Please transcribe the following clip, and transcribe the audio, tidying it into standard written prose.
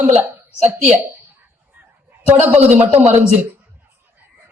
உடம்புல சக்திய தொடப்பகுதி மட்டும் மறைஞ்சிருக்கு.